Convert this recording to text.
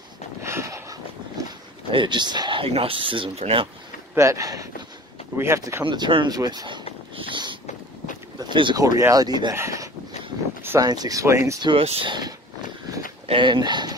Yeah, just agnosticism for now. That we have to come to terms with the physical reality that science explains to us, and